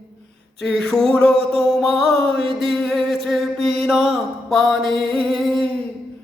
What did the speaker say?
ত্রিশূল তোমায় দিয়েছে পিনাক পানি।